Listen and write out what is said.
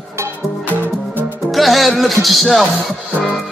Go ahead and look at yourself.